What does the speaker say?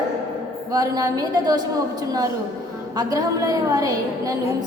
వారు నా మీద దోషము మోపుచున్నారు. ఆగ్రహములైన వారే నన్ను.